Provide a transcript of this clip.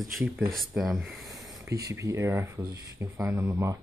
The cheapest PCP air rifles you can find on the market.